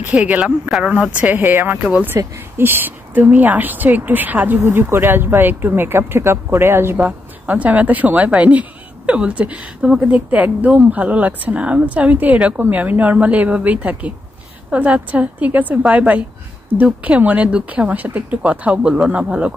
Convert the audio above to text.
খেয়ে গেলাম, কারণ হচ্ছে হে আমাকে বলছে, ইস তুমি আসছো একটু সাজুগুজু করে আসবা, একটু makeup take up করে আসবা। আমি এত সময় পাইনি। বলছে তোমাকে দেখতে একদম ভালো লাগছে না। আমি বলছি আমি তো এরকমই, আমি নর্মালি এভাবেই থাকি। বলছে আচ্ছা ঠিক আছে, বাই বাই। দুঃখে মনে দুঃখে আমার সাথে একটু কথাও বললো না ভালো।